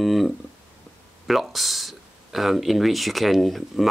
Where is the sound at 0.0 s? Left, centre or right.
Centre.